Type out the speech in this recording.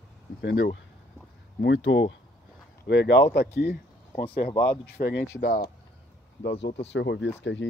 Entendeu? Muito legal, tá aqui, conservado, diferente das outras ferrovias que a gente